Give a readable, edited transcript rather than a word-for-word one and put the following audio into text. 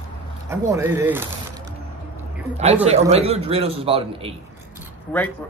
I'm going 8-8. I'd say a regular Doritos is about an 8. Right.